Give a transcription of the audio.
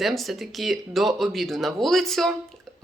Йдемо все-таки до обіду на вулицю.